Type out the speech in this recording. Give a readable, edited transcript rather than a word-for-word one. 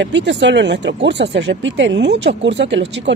Repite solo en nuestro curso, se repite en muchos cursos que los chicos.